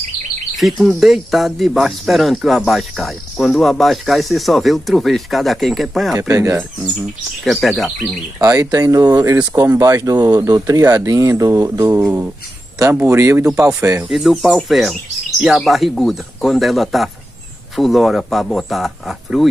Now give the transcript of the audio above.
Ficam deitados debaixo esperando que o abaixo caia. Quando o abaixo cai, você só vê o truvecho, cada quem quer apanhar primeiro. Uhum. Quer pegar primeiro. Aí tem eles comem baixo do triadinho, do tamboril e do pau-ferro. E do pau-ferro. E a barriguda, quando ela tá fulora para botar a fruta,